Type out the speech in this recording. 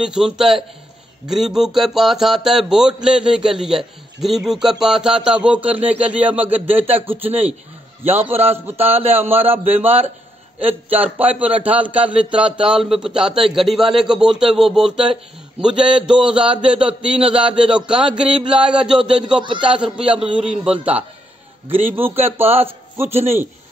सुनता है, गरीबों के पास आता है वोट लेने के लिए, गरीबों के पास आता वो करने के लिए, मगर देता कुछ नहीं। यहाँ पर अस्पताल है हमारा, बीमार एक चारपाई पर अठाल कर ले त्राल में पहुँचाता है। गड़ी वाले को बोलते हैं, वो बोलते हैं मुझे 2000 दे दो, 3000 दे दो। कहाँ गरीब लाएगा जो दिन को 50 रुपया मजदूरी नहीं बनता। गरीबों के पास कुछ नहीं।